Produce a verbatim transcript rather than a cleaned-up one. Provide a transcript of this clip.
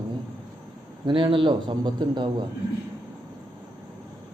അങ്ങനെയാണല്ലോ സമ്പത്ത് ഉണ്ടാവുക.